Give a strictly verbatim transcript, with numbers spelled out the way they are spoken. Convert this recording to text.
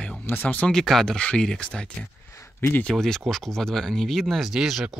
На Samsung кадр шире, кстати. Видите, вот здесь кошку во два не видно, здесь же